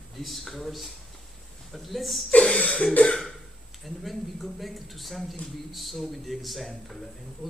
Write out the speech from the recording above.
Discourse. But let's try to, and when we go back to something we saw with the example, and